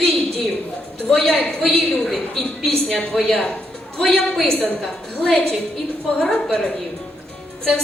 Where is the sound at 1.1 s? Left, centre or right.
Centre.